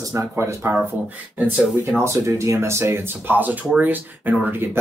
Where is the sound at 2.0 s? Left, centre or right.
Right.